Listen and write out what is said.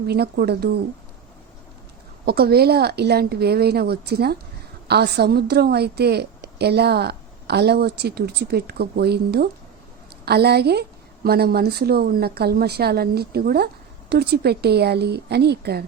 వినకూడదు. ఒకవేళ ఇలాంటివి ఏవైనా వచ్చినా ఆ సముద్రం అయితే ఎలా అల వచ్చి తుడిచిపెట్టుకుపోయిందో అలాగే మన మనసులో ఉన్న కల్మషాలన్నింటినీ కూడా తుడిచిపెట్టేయాలి అని ఇక్కడ.